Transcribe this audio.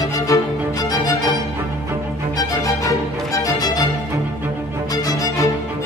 (no speech)